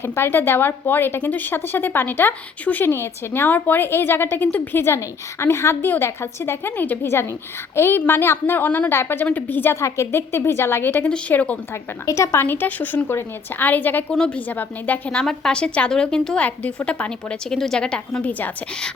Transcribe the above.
পানিটা দেওয়ার পর এটা কিন্তু সাথে সাথে পানিটা শুষে নিয়েছে। নেওয়ার পরে এই জায়গাটা কিন্তু ভেজা নেই, আমি হাত দিয়েও দেখাচ্ছি, দেখেন এই যে ভেজা নেই। এই মানে আপনার অন্যান্য ডায়পার যেমন একটু ভিজা থাকে, দেখতে ভেজা লাগে, এটা কিন্তু সেরকম থাকবে না। এটা পানিটা শোষণ করে নিয়েছে, আর এই জায়গায় কোনো ভিজা ভাব নেই। দেখেন আমার পাশের চাদরেও কিন্তু 1-2 ফোঁটা পানি পড়েছে, কিন্তু জায়গাটা এখনও ভিজা আছে।